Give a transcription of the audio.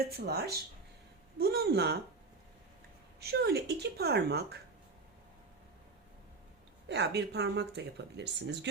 Var. Bununla şöyle iki parmak veya bir parmak da yapabilirsiniz.